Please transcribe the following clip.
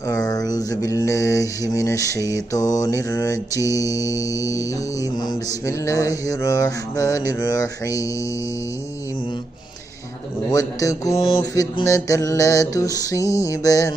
أعوذ بالله من الشيطان الرجيم. بسم الله الرحمن الرحيم. واتقوا فتنة لا تصيبن.